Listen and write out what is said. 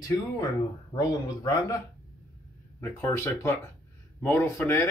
2 and rolling with Rhonda. And of course I put MotoFanatic